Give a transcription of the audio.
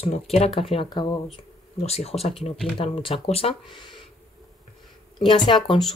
no quiera, que al fin y al cabo los hijos aquí no pintan mucha cosa, ya sea con su